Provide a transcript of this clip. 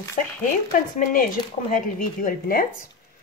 صحي. وكنتمنى يعجبكم هذا الفيديو البنات.